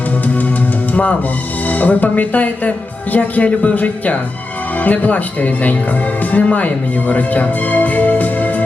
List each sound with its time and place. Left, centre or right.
1.6 s speech: left